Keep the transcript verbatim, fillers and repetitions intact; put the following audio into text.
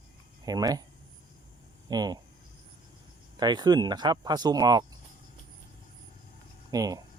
เห็นไหม นี่ ไกลขึ้นนะครับพาซูมออก นี่